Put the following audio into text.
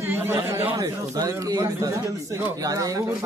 ఇక అదే.